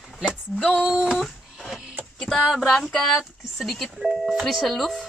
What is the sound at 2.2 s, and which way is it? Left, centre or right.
Speech, centre.